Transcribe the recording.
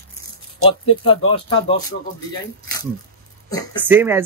প্রত্যেকটা 10টা 10 রকম design. Same as.